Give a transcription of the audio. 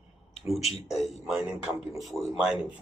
Na otwi ɛyi mining company foɔ, mining foɔ.